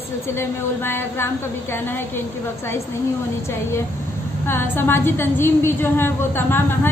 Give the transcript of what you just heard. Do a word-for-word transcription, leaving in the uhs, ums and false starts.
सिलसिले में उलमाए इकराम का भी कहना है कि इनकी बख्शाइश नहीं होनी चाहिए। समाजी तंजीम भी जो है वो तमाम हर।